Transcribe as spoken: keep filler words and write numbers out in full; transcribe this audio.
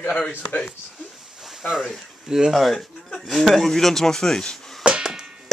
Harry's face. Harry. Yeah. Alright. What have you done to my face?